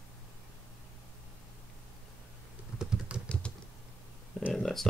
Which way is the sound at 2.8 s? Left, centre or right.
Centre.